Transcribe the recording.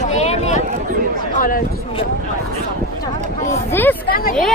Is this clear?